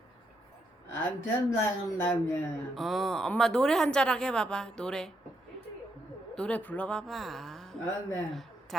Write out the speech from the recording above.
안 천상은 나면. 엄마 노래 한 자락 해봐봐. 노래. 노래 불러봐봐. 어네. 자.